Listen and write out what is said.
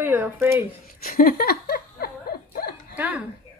Your face. Come.